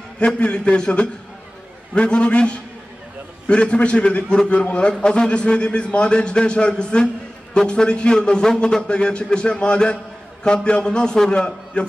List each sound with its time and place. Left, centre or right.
0.2 s a man's voice: left